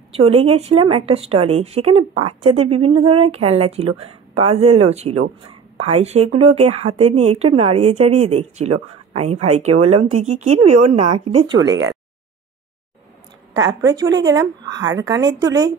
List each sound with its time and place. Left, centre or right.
0.1 s speech: right
10.5 s a woman's voice: right
10.9 s speech: right
11.6 s a woman's voice: centre
13.6 s a woman's voice: centre